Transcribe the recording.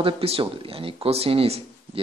De pi sur deux، يعني cosinus.